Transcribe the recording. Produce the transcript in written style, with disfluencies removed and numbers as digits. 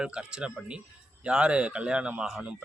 அர்ச்சனை பண்ணி யார் கல்யாணம் ஆகணும்.